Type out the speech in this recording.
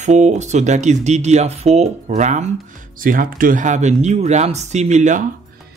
4, so that is DDR4 RAM. So you have to have a new RAM similar.